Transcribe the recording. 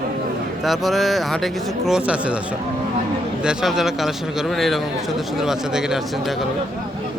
তারপরে হাটে কিছু ক্রস আছে দর্শক, দেশাল যারা কালেকশন করবেন এইরকম সুন্দর সুন্দর বাচ্চা দেখে নেওয়ার চিন্তা করবেন।